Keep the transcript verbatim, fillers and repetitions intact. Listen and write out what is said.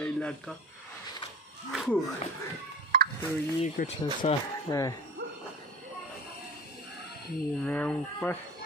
इलाका। तो ये कुछ ऐसा है। ये मैं ऊपर।